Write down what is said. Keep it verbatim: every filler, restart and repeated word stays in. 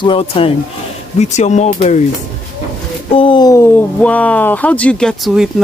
Well time with your mulberries. Oh wow, how do you get to it now?